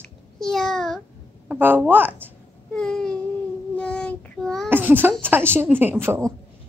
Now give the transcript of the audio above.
Yeah. About what? Cry. Don't touch your nipple.